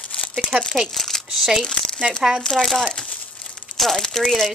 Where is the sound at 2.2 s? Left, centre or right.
Centre.